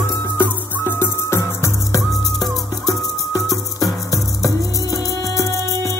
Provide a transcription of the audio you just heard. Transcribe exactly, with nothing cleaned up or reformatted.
(no speech)